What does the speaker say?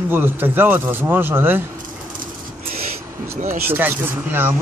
Будут, тогда вот возможно, да? Не знаю, сейчас. Скатится, хуйня.